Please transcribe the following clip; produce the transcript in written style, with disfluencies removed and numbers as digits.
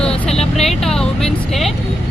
Celebrate Women's Day.